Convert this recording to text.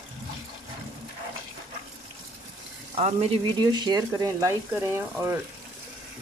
आप मेरी video share करें, लाइक करें और।